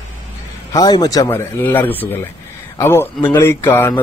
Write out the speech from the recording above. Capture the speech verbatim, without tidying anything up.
Hi മച്ചാമാരെ, എല്ലാവർക്കും സുഖല്ലേ? അപ്പോൾ നിങ്ങൾ ഈ കാണുന്നത്.